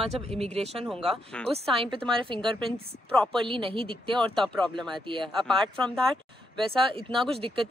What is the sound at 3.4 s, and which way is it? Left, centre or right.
Speech, right.